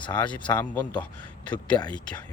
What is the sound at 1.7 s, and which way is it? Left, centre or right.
Speech, centre.